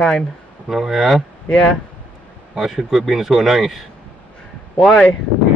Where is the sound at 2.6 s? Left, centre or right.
Centre.